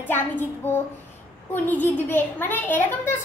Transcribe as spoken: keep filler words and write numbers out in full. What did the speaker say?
যে আমি জিতবো, উনি জিতবে, মানে এরকম তো।